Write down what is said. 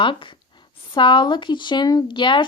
Sağlık için.